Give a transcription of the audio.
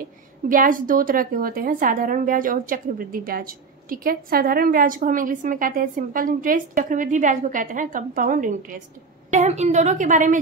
ब्याज दो तरह के होते हैं, साधारण ब्याज और चक्रवृद्धि ब्याज। ठीक है, साधारण ब्याज को हम इंग्लिश में कहते हैं सिंपल इंटरेस्ट, चक्रवृद्धि ब्याज को कहते हैं कंपाउंड इंटरेस्ट। हम इन दोनों के बारे में।